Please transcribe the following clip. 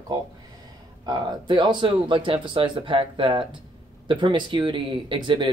They also like to emphasize the fact that the promiscuity exhibited